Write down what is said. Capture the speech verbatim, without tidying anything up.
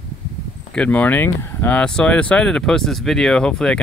Good morning. Uh, so I decided to post this video. Hopefully I can